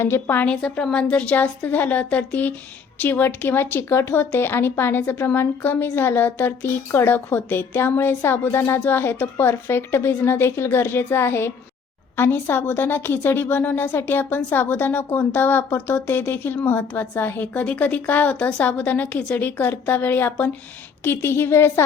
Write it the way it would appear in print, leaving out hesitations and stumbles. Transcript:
म्हणजे पाण्याचं प्रमाण जर जास्त झालं तर ती चिवट किंवा चिकट होते आणि पाण्याचं प्रमाण कमी झालं तर ती कडक होते. त्यामुळे साबुदाणा जो आहे तो परफेक्ट भिजणं देखील गरजेचं आहे. आणि साबुदाणा खिचडी बनवण्यासाठी आपण साबुदाणा कोणता वापरतो ते देखील महत्त्वाचं आहे. कधी कधी काय होतं, साबुदाणा खिचडी करता वेळी आपण कितीही वेळ